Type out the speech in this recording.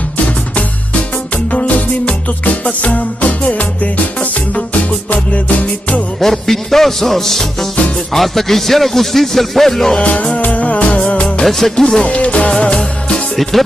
Contando los minutos que pasan por verte, haciéndote culpable de mi propio. Por pintosos. Hasta que hicieron justicia el pueblo. Ese curro.